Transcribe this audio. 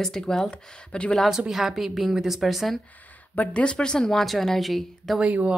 Wealth, but you will also be happy being with this person. But this person wants your energy the way you